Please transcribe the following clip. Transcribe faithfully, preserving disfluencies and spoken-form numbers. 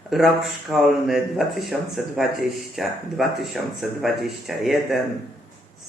Rok szkolny dwa tysiące dwudziesty dwa tysiące dwudziesty pierwszy.